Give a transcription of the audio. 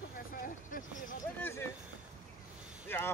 Waar is hij? Ja.